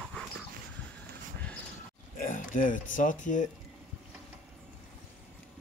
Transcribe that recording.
Evo, 9 sati je.